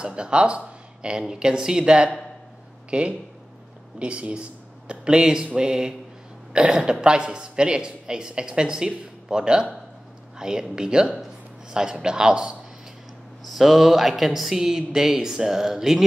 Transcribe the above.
Of the house, and you can see that, okay, this is the place where the price is very expensive for the higher, bigger size of the house. So I can see there is a linear.